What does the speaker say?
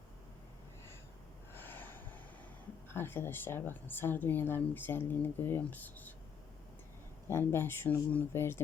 Arkadaşlar bakın sardunyaların güzelliğini görüyor musunuz? Yani ben şunu bunu verdim.